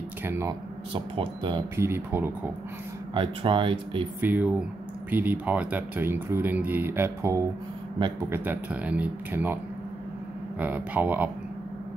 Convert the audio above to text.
It cannot support the PD protocol. I tried a few PD power adapter, including the Apple MacBook adapter, and it cannot power up.